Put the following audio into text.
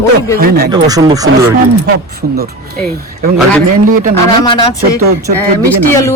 হয় না, এটা অসম্ভব সুন্দর আর কি। অসম্ভব সুন্দর। এই এবং মেইনলি এটা আর আমার আছে মিষ্টি আলু।